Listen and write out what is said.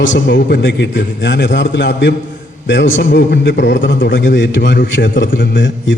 ദേവസ്വം വകുപ്പ് എന്നെ കിട്ടിയത്. ഞാൻ യഥാർത്ഥത്തിൽ ആദ്യം ദേവസ്വം വകുപ്പിന്റെ പ്രവർത്തനം തുടങ്ങിയത് ഏറ്റുമാനൂർ ക്ഷേത്രത്തിൽ നിന്ന്.